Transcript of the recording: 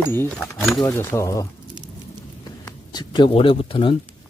안 좋아져서 직접 올해부터는.